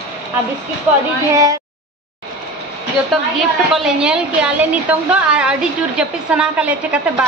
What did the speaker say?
ᱟᱨ ᱵᱤᱥᱠᱤᱴ ᱠᱚ ᱟᱹᱰᱤ ᱰᱷᱮᱨ᱾ ᱡᱚᱛᱚ ᱜᱤᱯᱷᱴ ᱠᱚᱞᱮ ᱧᱮᱞ ᱠᱮᱜᱼᱟ ᱞᱮ ᱱᱤᱛᱚᱝ ᱫᱚ, ᱟᱨ ᱟᱹᱰᱤ ᱡᱳᱨ ᱡᱟᱹᱯᱤᱫ ᱥᱟᱱᱟ ᱠᱟᱜ ᱞᱮ, ᱪᱮᱠᱟᱛᱮ।